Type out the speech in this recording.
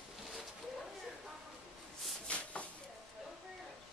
Don't hurt.